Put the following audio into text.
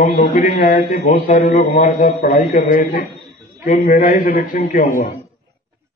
हम नौकरी में आए थे, बहुत सारे लोग हमारे साथ पढ़ाई कर रहे थे, केवल मेरा ही सिलेक्शन क्यों हुआ?